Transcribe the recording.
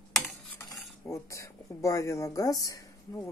Вот, убавила газ. Ну, в